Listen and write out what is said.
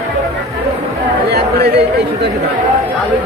একবারে এই সুতা সুতা।